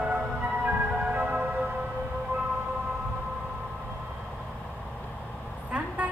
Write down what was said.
3番。